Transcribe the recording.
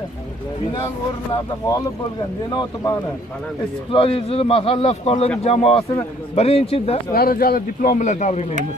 Final o'rinlarida g'olib bo'lgan Denov tumani Istiqlol yulduzi mahalla fuqarolar jamoasini birinchi darajali diplom bilan tabriklaymiz.